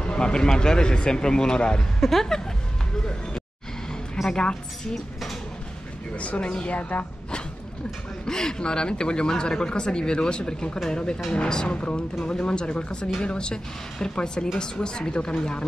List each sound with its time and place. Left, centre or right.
0.0 s speech: left
1.8 s speech: centre
4.3 s speech: left
4.9 s speech: centre
6.1 s a woman's voice: left
8.3 s speech: centre
11.7 s speech: left